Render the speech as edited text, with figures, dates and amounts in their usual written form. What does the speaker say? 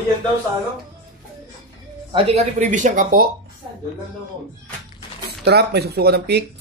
Yan daw sa ano? Ate, ate, previous yan ka po. Diyan lang daw ko. Trap, may suksukan ng pick.